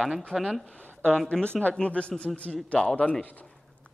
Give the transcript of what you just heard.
Können. Wir müssen halt nur wissen, sind sie da oder nicht.